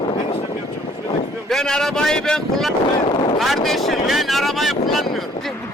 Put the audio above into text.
Ben işlem yapacağım. Üflemek istiyorum. Ben arabayı kullan. Kardeşim, ben arabayı kullanmıyorum.